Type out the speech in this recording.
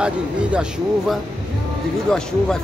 Devido à chuva.